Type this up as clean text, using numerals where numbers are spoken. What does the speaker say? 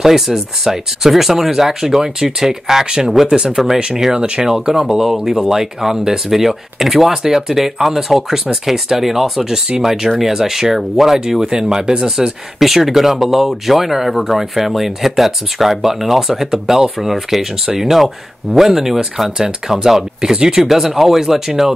places, the sites. So if you're someone who's actually going to take action with this information here on the channel, go down below and leave a like on this video. And if you want to stay up to date on this whole Christmas case study and also just see my journey as I share what I do within my businesses, be sure to go down below, join our ever-growing family, and hit that subscribe button, and also hit the bell for notifications so you know when the newest content comes out, because YouTube doesn't always let you know.